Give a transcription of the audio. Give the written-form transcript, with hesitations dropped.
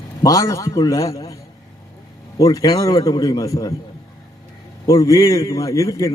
ஃபாரஸ்ட்டுக்குள்ள ஒரு கிணறு வெட்ட முடியுமா சார்? ஒரு வீடு இருக்குமா? இருக்கு.